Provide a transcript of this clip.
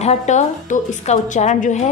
ट, तो इसका उच्चारण जो है।